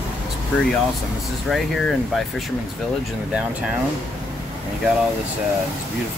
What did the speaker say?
It's pretty awesome. This is right here by Fisherman's Village in the downtown. And you got all this beautiful